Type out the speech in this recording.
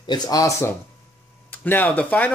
It's awesome. Now, the final